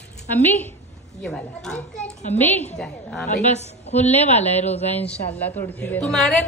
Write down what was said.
अम्मी ये वाला, हाँ। अम्मी हाँ, अब बस खुलने वाला है रोजा इंशाल्लाह थोड़ी सी देर। तुम्हारे।